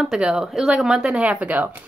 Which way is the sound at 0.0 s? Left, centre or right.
Centre.